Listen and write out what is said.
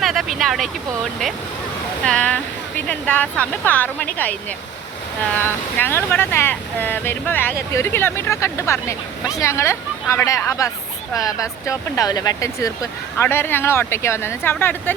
അതാ പിന്നെ അവിടേക്ക് പോകുന്നുണ്ട്. പിന്നെന്താ, സമയം ഇപ്പം 6 മണി കഴിഞ്ഞ്. ഞങ്ങളിവിടെ വരുമ്പോൾ വേഗം എത്തി. 1 കിലോമീറ്ററൊക്കെ ഉണ്ട് പറഞ്ഞ്. പക്ഷെ ഞങ്ങൾ അവിടെ ആ ബസ് സ്റ്റോപ്പ് ഉണ്ടാവില്ലേ, വെട്ടം ചീർപ്പ്, അവിടെ വരെ ഞങ്ങൾ ഓട്ടോയ്ക്ക് വന്നതെന്ന് വെച്ചാൽ അവിടെ അടുത്ത്.